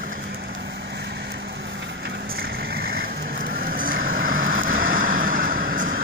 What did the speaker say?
(no speech)